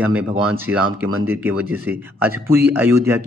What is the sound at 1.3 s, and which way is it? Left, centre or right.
A man's voice, centre.